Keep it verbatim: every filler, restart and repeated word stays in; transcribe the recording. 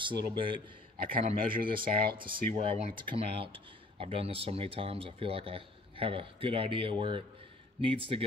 A little bit. I kind of measure this out to see where I want it to come out. I've done this so many times, I feel like I have a good idea where it needs to go.